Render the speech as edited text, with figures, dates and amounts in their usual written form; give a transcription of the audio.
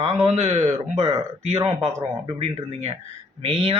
நாங்கள் வந்து ரொம்ப தீவிரமாக பார்க்குறோம் அப்படி இப்படின்ட்டு இருந்தீங்க. மெயினாக.